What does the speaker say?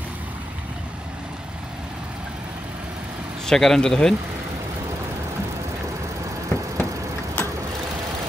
Let's check out under the hood.